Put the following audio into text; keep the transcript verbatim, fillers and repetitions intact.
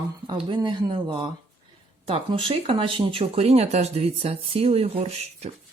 Аби не гнила. Так, ну шийка, наче нічого, коріння теж, дивіться, цілий горщик.